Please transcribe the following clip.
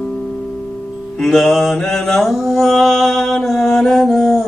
Na na na na na.